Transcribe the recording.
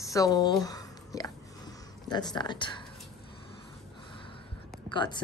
So yeah, that's that. Got